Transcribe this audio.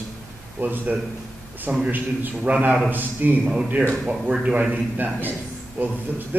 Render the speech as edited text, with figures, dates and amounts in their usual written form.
Was that some of your students run out of steam. Oh dear, what word do I need next? Yes. Well,